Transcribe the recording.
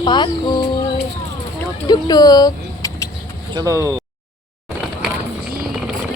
পাকু টুকটুক। চলো।